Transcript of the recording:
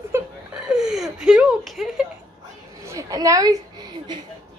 Are you okay? And now he's.